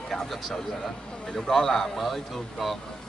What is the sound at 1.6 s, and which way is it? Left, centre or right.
Speech, centre.